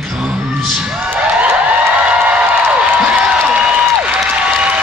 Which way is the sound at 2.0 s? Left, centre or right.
Right.